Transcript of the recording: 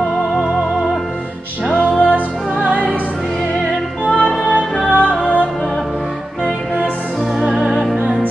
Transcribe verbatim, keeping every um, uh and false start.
Show us Christ in one another, make us servants.